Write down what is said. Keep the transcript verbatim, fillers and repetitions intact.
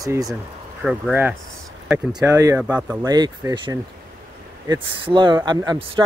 Season progress. I can tell you about the lake fishing. It's slow. I'm, I'm starting.